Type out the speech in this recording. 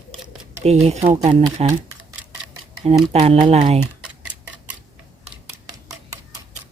ตีให้เข้ากันนะคะ ให้น้ำตาลละลาย